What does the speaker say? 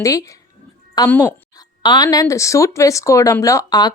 Ammu. Anand suit వేసుకోవడంలో.